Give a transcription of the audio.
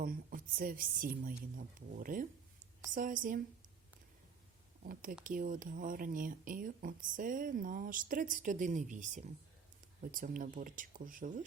Оце всі мої набори в сазі. Отакі от гарні. І оце наш 31,8. У цьому наборчику вже.